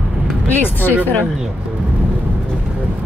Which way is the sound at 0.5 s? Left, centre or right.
Left.